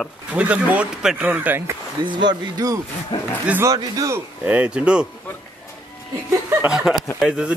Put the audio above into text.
With a boat petrol tank. This is what we do. This is what we do. Hey, Chindu. Guys, this is